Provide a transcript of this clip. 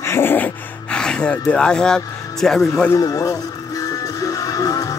That I have to everybody in the world.